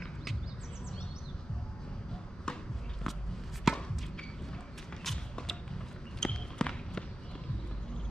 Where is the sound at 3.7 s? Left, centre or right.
Centre.